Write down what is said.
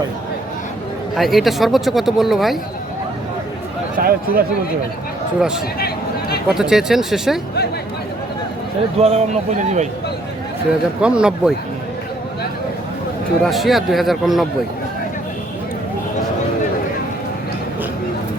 আর এটা সর্বোচ্চ কত বললো ভাই? 84 বলছে ভাই। 84। আর কত চেয়েছেন শেষে? 2000 কম 90 কেজি ভাই। 2000 কম 90। 84 আর 2000 কম 90।